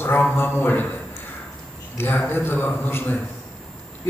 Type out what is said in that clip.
Храм намолены. Для этого нужны.